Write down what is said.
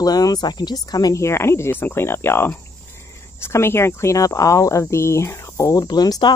Bloom, so I can just come in here. I need to do some cleanup, y'all. Just come in here and clean up all of the old bloom stalks.